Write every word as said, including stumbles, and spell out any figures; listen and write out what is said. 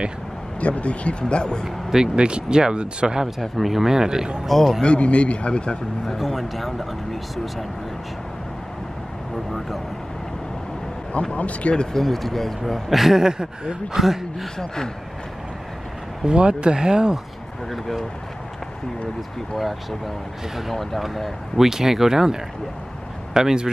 Yeah, but they keep from that way. They, they, yeah, so Habitat for Humanity. Oh, maybe, maybe Habitat for Humanity. They're going down to underneath Suicide Bridge, where we're going. I'm, I'm scared to film with you guys, bro. Every time we do something. What the hell? We're gonna go see where these people are actually going, because they're going down there. We can't go down there. Yeah. That means we're